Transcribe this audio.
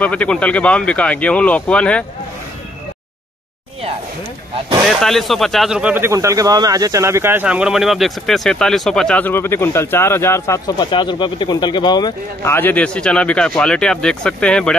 प्रति क्विंटल के भाव में बिका है। गेहूं लोकवन है 4750 रुपए प्रति क्विंटल के भाव में आज चना बिका है। शामगढ़ मंडी में आप देख सकते हैं 4750 रुपए प्रति क्विंटल, 4750 रुपए प्रति क्विंटल के भाव में आज ये देसी चना बिका है। क्वालिटी आप देख सकते हैं, बढ़िया।